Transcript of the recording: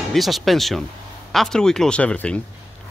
This suspension, after we close everything,